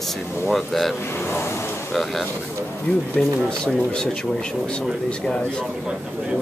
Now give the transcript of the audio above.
See more of that happening. You've been in a similar situation with some of these guys.